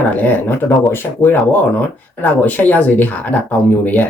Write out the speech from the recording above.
တာလဲနော်။ တော်တော်ကို အရှက်ကွဲတာပေါ့နော်။ အဲ့ဒါကို အရှက်ရစေတဲ့ဟာ အဲ့ဒါ တောင်ပြိုတွေရဲ့။